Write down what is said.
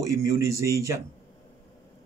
Immunity អញ្ចឹង។